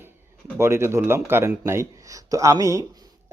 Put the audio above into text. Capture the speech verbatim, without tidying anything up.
বডিতে ধরলাম, কারেন্ট নাই। তো আমি।